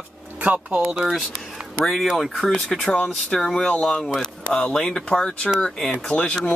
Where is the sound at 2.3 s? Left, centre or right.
Centre.